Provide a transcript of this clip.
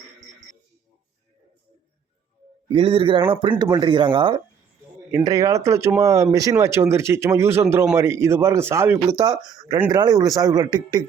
எழுதியிருக்கிறாங்கன்னா print பண்ணிருக்கிறாங்க. இன்றைய காலத்தில் சும்மா மிஷின் வாட்ச் வந்துருச்சு, சும்மா use and throw மாதிரி. இது பாருங்க, சாவி கொடுத்தா 2 நாளைக்கு ஒரு சாவி கொடுத்தா டிக் டிக்.